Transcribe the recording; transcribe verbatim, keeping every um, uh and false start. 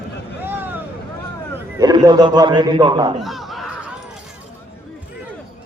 ఎనిమిదో జత వారు రెడీగా ఉండాలి.